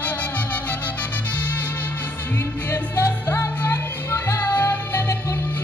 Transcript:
Si piensas abandonarme, mejor.